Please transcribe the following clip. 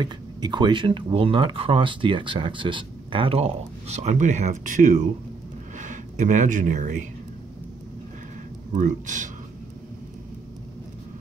Equation will not cross the x-axis at all. So I'm going to have two imaginary roots.